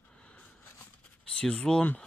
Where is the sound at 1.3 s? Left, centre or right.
Centre.